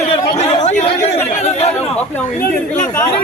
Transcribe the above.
அவங்க இங்க.